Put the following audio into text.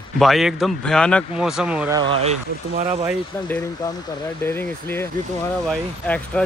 भाई एकदम भयानक मौसम हो रहा है भाई, और तुम्हारा भाई इतना डेयरिंग काम कर रहा है। डेयरिंग इसलिए कि तुम्हारा भाई एक्स्ट्रा।